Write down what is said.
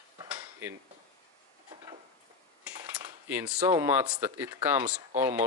In so much that it comes